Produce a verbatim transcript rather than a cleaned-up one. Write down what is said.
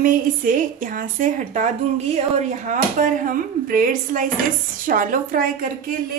मैं इसे यहाँ से हटा दूंगी और यहाँ पर हम bread slices shallow fry करके ले।